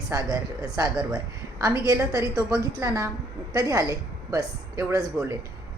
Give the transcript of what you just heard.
सागरवर. आम्ही गेलो तरी तो बघितला ना, कधी आले, बस एवढंच बोलेल.